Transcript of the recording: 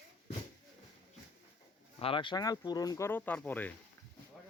আর এক সাঙ্গাল পূরণ করো তারপরে।